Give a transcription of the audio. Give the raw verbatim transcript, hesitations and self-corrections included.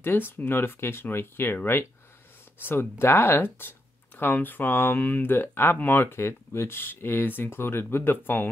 This notification right here, right? So that comes from the app market, which is included with the phone.